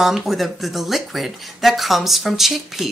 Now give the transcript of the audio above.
Or the liquid that comes from chickpeas.